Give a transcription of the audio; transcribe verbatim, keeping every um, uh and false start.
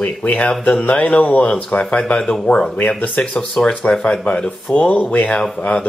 Week. We have the Nine of Wands clarified by the World. We have the Six of Swords clarified by the Fool. We have uh, the